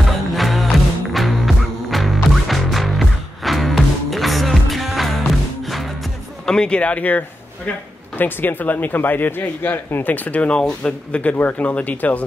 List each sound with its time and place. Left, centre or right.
0.4 s music: centre
6.4 s speech: centre